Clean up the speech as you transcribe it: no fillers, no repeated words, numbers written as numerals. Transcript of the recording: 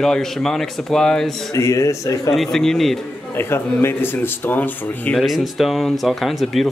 All your shamanic supplies. Yes, I have. Anything you need. I have medicine stones for healing. Medicine stones, all kinds of beautiful.